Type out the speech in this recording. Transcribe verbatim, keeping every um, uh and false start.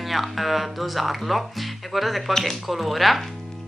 Eh, dosarlo e guardate qua che colore.